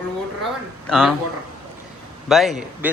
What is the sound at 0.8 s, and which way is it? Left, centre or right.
Speech, centre.